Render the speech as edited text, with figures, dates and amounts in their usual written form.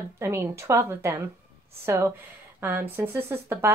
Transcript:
I mean 12 of them. So since this is the